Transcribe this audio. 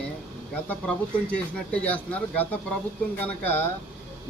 గత ప్రభుత్వం చేసినట్టే చేస్తున్నారు. గత ప్రభుత్వం కనుక.